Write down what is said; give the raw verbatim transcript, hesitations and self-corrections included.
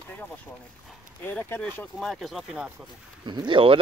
Én javasolnék. Élre kerül, és akkor már elkezd rafinálkodni. Jó.